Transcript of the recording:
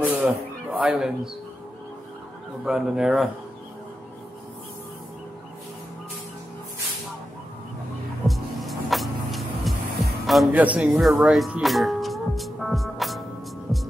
Of the islands of Banda Neira. I'm guessing we're right here.